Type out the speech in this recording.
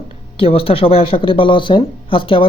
কি অবস্থা সবাই? আশা করি ভালো আছেন। আজকে আবার।